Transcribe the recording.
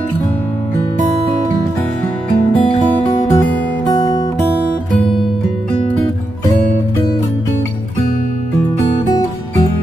(no speech)